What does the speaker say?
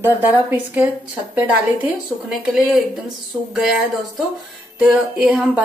दरदरा पीस के छत पे डाली थी सूखने के लिए, एकदम सूख गया है दोस्तों। तो ये हम।